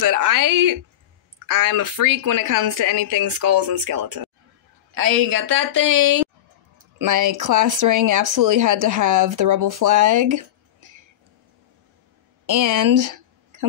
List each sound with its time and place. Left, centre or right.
0.0 s speech: right
12.4 s speech: right